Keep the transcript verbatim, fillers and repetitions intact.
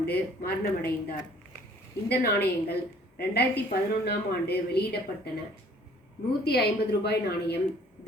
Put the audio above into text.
ஆண்டு மரணமடைந்தார். இந்த நாணயங்கள் ரெண்டாயிரத்தி பதினொன்றாம் ஆண்டு வெளியிடப்பட்டன. நூற்றி ஐம்பது ரூபாய் நாணயம்.